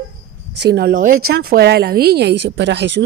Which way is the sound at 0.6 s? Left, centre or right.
Right.